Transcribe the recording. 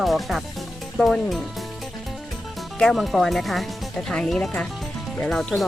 ต่อกับต้น แก้วมังกรนะคะกระถางนี้นะคะ เดี๋ยวเราทดลอง